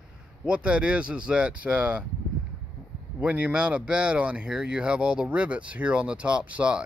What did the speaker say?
What that is, is that when you mount a bed on here, you have all the rivets here on the top side.